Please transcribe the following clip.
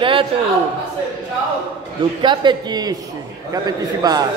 Direto do Capetiche, Capetiche Bar.